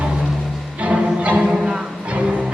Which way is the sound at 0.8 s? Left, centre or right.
Right.